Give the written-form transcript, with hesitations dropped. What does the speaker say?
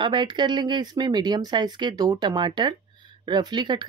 अब ऐड कर लेंगे इसमें मीडियम साइज़ के 2 टमाटर रफली कट।